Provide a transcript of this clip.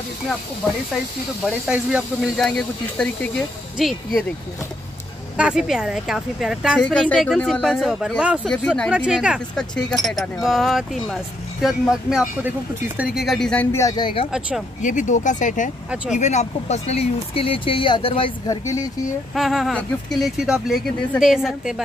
इसमें आपको बड़े साइज चाहिए तो बड़े साइज भी आपको मिल जाएंगे कुछ इस तरीके के। जी। ये देखिए, काफी प्यारा है, काफी प्यारा, ट्रांसपेरेंट है, एकदम सिंपल सोबर। वाह, ये भी पूरा 6 का, इसका 6 का सेट आने वाला है। बहुत ही मस्त। उसके बाद मग में आपको देखो कुछ इस तरीके का डिजाइन भी आ जाएगा। अच्छा। ये भी 2 का सेट है। अच्छा। इवन आपको पर्सनली यूज के लिए चाहिए, अदरवाइज घर के लिए चाहिए, हाँ, हाँ, हाँ। या गिफ्ट के लिए चाहिए तो आप लेके दे सकते हैं।